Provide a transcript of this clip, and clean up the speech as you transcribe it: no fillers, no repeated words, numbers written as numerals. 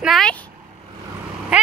Nei.